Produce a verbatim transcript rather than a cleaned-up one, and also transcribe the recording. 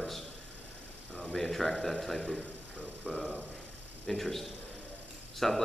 Uh, may attract that type of, of uh, interest. South.